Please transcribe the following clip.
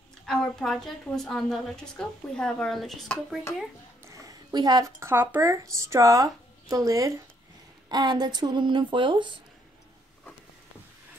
Our project was on the electroscope. We have our electroscope right here. We have copper, straw, the lid, and the two aluminum foils.